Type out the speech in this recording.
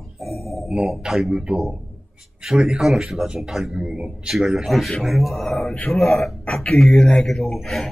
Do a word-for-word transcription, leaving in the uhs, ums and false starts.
の待遇と、それ以下の人たちの待遇の違いはひどいですよね。それは、それははっきり言えないけど、